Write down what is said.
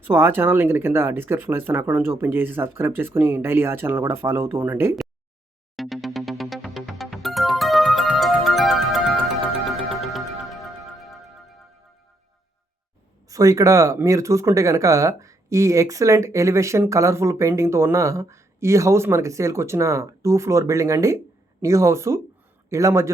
So ఆ channel link కింద డిస్క్రిప్షన్లో ఇస్తాను. అక్కడ నుంచి ఓపెన్ చేసి సబ్స్క్రైబ్ చేసుకుని డైలీ ఆ ఛానల్ కూడా ఫాలో అవుతూ ఉండండి. సో ఇక్కడ మీరు చూసుకుంటే కనుక ఈ excellent elevation colourful పెయింటింగ్తో ఉన్న ఈ హౌస్ మనకి సేల్కి వచ్చిన 2 ఫ్లోర్ బిల్డింగ్ అండి. న్యూ హౌస్, ఇళ్ల మధ్య.